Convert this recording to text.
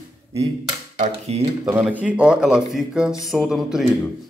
E aqui, tá vendo aqui? Ó, ela fica solta no trilho.